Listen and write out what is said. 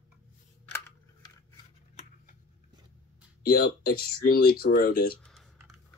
Yep, extremely corroded.